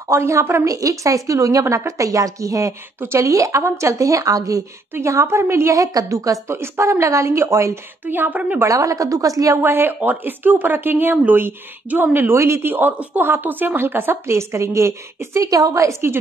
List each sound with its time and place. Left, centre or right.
0.1 s a woman's voice: right
0.7 s a woman's voice: right
3.0 s a woman's voice: right
3.3 s a woman's voice: right
5.0 s a woman's voice: right
6.5 s a woman's voice: right
8.1 s a woman's voice: right
8.6 s a woman's voice: right
9.6 s a woman's voice: right